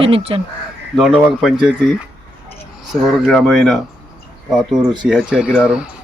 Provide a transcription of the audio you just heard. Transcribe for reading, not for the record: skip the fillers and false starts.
Dondavaka panchayat శివర గ్రామమైన Pathuru CH Agraharam.